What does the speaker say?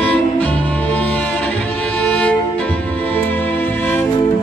(no speech)